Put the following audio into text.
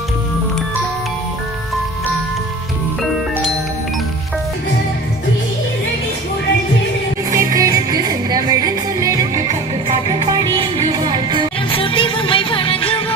ஈரடி குரல் எடுத்து செந்தமிழின் சொல்லெடுத்து பத்து பாட்டு பாடி இங்கு வாழ்த்து. சுட்டி உம்மை வணங்குவோம்.